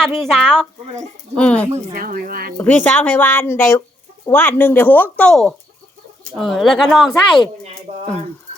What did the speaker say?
พี่สาว พี่สาวให้หว่านได้วานหนึ่งได้หกโต แล้วก็น้องชาย